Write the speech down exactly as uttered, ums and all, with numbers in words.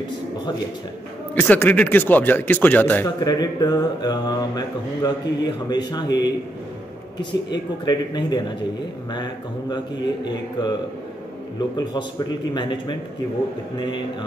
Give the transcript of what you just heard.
बहुत ही अच्छा है। इसका क्रेडिट किसको आप जा, किसको जाता है? इसका क्रेडिट मैं कहूँगा कि ये हमेशा ही किसी एक को क्रेडिट नहीं देना चाहिए। मैं कहूँगा कि ये एक लोकल हॉस्पिटल की मैनेजमेंट कि वो इतने।